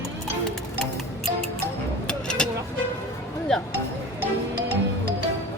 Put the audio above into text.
누구랑? 혼자.